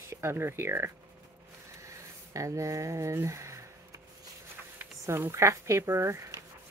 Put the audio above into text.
under here. And then some craft paper.